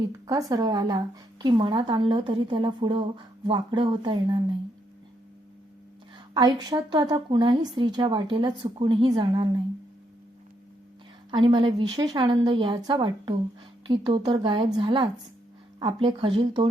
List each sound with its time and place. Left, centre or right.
0.0 s a woman's voice: centre
6.3 s a woman's voice: centre
11.3 s speech: centre